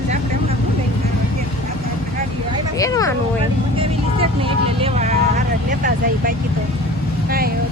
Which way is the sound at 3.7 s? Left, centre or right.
Centre.